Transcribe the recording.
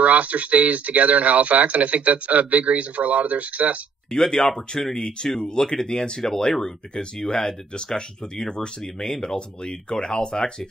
roster stays together in Halifax, and I think that's a big reason for a lot of their success. You had the opportunity to look at the NCAA route because you had discussions with the University of Maine, but ultimately you go to Halifax. You